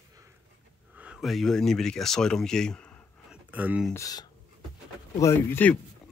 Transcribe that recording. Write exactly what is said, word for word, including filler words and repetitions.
where you only really get a side-on view, and although you do.